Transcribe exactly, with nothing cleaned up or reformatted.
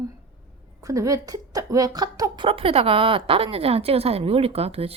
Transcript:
근데 왜 틱톡, 왜 카톡 프로필에다가 다른 여자랑 찍은 사진을 왜 올릴까 도대체?